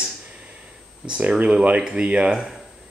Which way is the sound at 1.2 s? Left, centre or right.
Right.